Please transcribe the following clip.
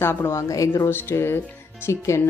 சாப்பிடுவாங்க. Egg roast, chicken.